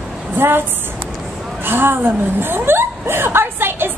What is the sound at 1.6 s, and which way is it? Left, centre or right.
A woman's voice, right.